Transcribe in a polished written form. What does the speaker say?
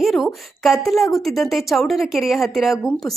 ಕತ್ತಲಾಗುತ್ತಿದ್ದಂತೆ ಚೌಡರ ಕೆರೆಯ ಹತ್ತಿರ ಗುಂಪು.